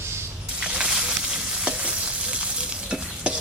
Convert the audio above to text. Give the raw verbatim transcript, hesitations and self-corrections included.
(no speech)